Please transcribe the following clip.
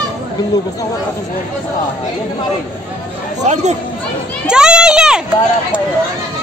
जाइए।